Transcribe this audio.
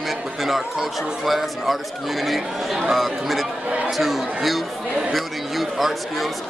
Within our cultural class and artist community, committed to youth, building youth art skills.